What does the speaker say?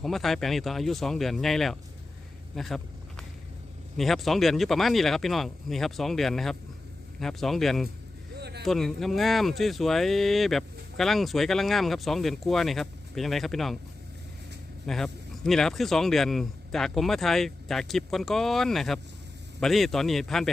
ผมมาถ่ายแปลงนี้ตอนอายุ 2 เดือนใหญ่แล้ว นะครับ นี่ครับ2 เดือนอยู่ประมาณนี้แหละครับพี่น้องนี่ครับ2 เดือนนะครับ นะครับ2 เดือน ต้นงามๆสวยๆแบบกำลังสวยกำลังงามครับ2 เดือนกว่านี่ครับเป็นยังไงครับพี่น้อง นะครับนี่แหละครับคือ 2 เดือนจากผมมาถ่ายจากคลิปก้อนๆนะครับ บัดนี้ตอนนี้ผ่านไป